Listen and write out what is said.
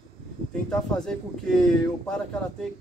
Tentar fazer com que o Para-Karatê